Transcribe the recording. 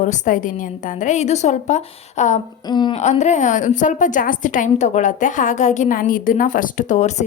ತೋರಿಸ್ತಾ ಇದ್ದೀನಿ ಅಂತ ಅಂದರೆ, ಇದು ಸ್ವಲ್ಪ ಅಂದರೆ ಒಂದು ಸ್ವಲ್ಪ ಜಾಸ್ತಿ ಟೈಮ್ ತೊಗೊಳತ್ತೆ. ಹಾಗಾಗಿ ನಾನು ಇದನ್ನು ಫಸ್ಟ್ ತೋರಿಸಿ.